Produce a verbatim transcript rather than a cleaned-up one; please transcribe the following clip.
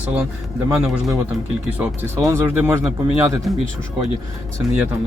Салон. Для мене важливо там кількість опцій. Салон завжди можна поміняти, тим більше в Шкоді це не є там.